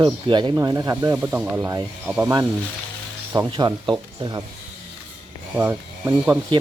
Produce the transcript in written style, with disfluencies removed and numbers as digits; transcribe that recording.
พิ่มเกลือจักหน่อยนะครับเด้อบ่ต้องเอาหลายเอาประมาณ2ช้อนโต๊ะนะครับ เพราะว่ามันมีความเค็ม